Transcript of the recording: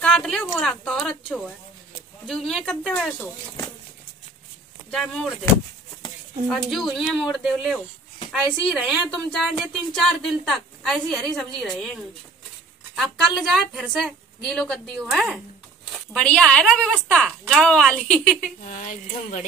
काट ले बोरा तो और अच्छो है। जो ये कर दे वैसो जाए मोड़ दे और जो ये मोड़ दे ले। ऐसी ही रहे हैं तुम चाहे जे 3-4 दिन तक ऐसी हरी सब्जी रहेंगी। अब कल जाए फिर से गीलो कर दियो है। बढ़िया है ना व्यवस्था गाँव वाली? हाँ, एकदम बढ़िया।